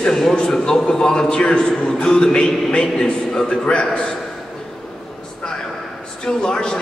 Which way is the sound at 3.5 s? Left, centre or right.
Left.